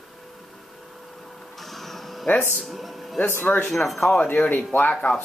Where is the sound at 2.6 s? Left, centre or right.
Centre.